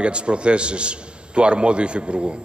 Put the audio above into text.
Για τις προθέσεις του αρμόδιου υφυπουργού.